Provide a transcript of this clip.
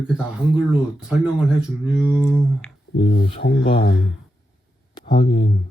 이렇게 다 한글로 설명을 해줍류. 이 현관 확인.